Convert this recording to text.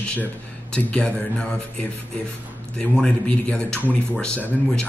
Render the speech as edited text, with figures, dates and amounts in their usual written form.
Together. Now, if they wanted to be together 24/7, which